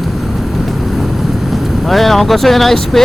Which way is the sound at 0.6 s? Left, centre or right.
Centre.